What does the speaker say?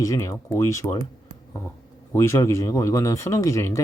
기준이에요. 고2 10월. 고2 10월 기준이고 이거는 수능 기준인데.